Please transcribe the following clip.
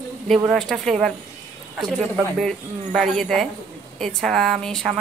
লেবু রসটা ফ্লেভার বাড়িয়ে দেয়। এছাড়া আমি সামান্য।